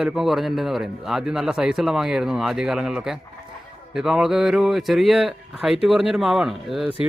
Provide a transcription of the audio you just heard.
വലിപ്പം കുറഞ്ഞിട്ടുണ്ടെന്ന് പറയുന്നത്. ആദ്യം നല്ല സൈസുള്ള മാങ്ങയായിരുന്നു ആദ്യ കാലങ്ങളിലൊക്കെ. ഇതിപ്പോൾ നമ്മൾക്ക് ഒരു ചെറിയ ഹൈറ്റ് കുറഞ്ഞൊരു മാവാണ്. സീഡ്.